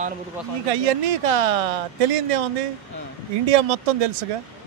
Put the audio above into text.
ఇక అవన్నీ ఇక తెలియందేముంది, ఇండియా మొత్తం తెలుసుగా.